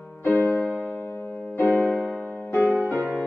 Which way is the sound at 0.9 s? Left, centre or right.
Left.